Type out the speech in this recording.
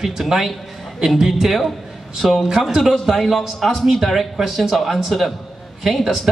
Tonight in detail. So come to those dialogues, ask me direct questions, I'll answer them. Okay, that's